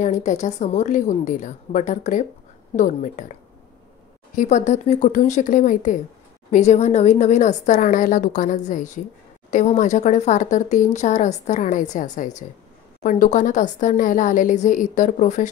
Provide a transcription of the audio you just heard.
आणि त्याच्यासमोर लिहून दिलं, butter crepe 2 metre. ही पद्धत मी कुठून शिकले माहिती आहे? मी जेव्हा नवीन नवीन अस्तर आणायला दुकानात जायची तेव्हा माझ्याकडे फार तर 3-4 अस्तर आणायचे असायचे. पण दुकानात अस्तर न्यायला आलेले जे इतर प्रोफेशनल